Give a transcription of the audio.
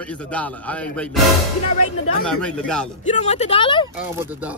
It's a dollar. I ain't rating that. You're not rating the dollar? I'm not rating the dollar. You don't want the dollar? I don't want the dollar.